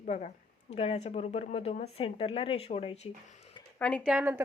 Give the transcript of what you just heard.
बघा, गळ्याच्या बरोबर मधोमध सेंटरला रेष ओढायची आणि त्यानंतर.